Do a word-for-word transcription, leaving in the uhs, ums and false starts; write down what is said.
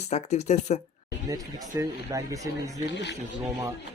Aktivitesi. Netflix'te belgeselini izleyebilirsiniz Roma.